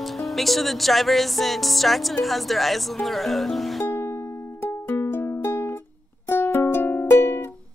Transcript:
Make sure the driver isn't distracted and has their eyes on the road.